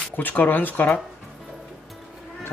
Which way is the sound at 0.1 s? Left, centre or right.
Left.